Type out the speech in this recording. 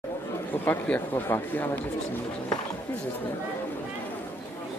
Chłopaki jak chłopaki, ale dziewczyny to też jest, nie?